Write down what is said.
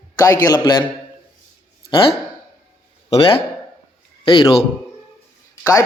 काय केला प्लॅन? हां बब्या, ए हिरो, काय?